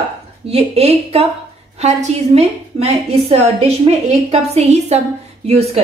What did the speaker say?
ये 1 कप हर चीज में मैं इस डिश में 1 कप से ही सब यूज कर।